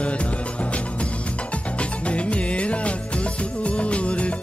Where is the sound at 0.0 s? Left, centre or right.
Left.